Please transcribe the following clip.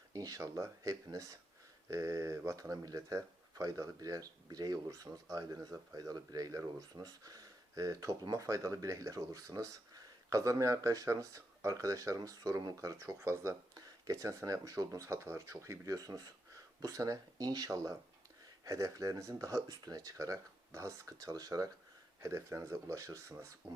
İnşallah hepiniz vatana, millete faydalı birer birey olursunuz. Ailenize faydalı bireyler olursunuz. Topluma faydalı bireyler olursunuz. Kazanmayan arkadaşlarımız sorumlulukları çok fazla. Geçen sene yapmış olduğunuz hataları çok iyi biliyorsunuz. Bu sene inşallah hedeflerinizin daha üstüne çıkarak, daha sıkı çalışarak hedeflerinize ulaşırsınız.